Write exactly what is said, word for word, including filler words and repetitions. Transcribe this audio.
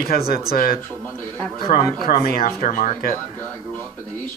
Because it's a crum, crummy aftermarket.